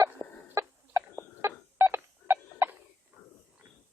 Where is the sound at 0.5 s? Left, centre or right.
Right.